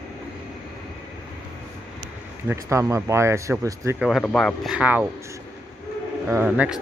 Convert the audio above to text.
Next time I buy a selfie stick, I have to buy a pouch. Next.